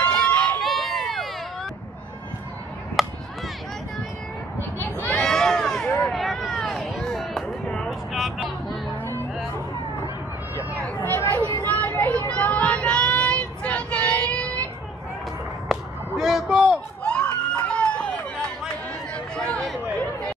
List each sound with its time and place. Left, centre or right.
0.0 s run: centre
0.6 s run: centre
3.0 s chop: centre
5.0 s a sound: centre
7.7 s vehicle: centre
9.0 s music: left
11.1 s a sound: left
11.7 s vehicle: centre
12.8 s child singing: centre
15.7 s whip: centre
17.0 s a sound: centre